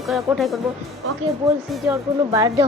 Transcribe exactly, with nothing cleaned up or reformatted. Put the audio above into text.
কোথায় করবো। ওকে বলছি যে ওর কোনো বার্থডে।